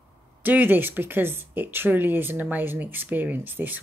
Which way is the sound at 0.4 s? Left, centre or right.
Right.